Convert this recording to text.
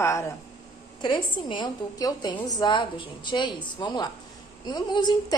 Para crescimento, o que eu tenho usado, gente, é isso. Vamos lá. No uso.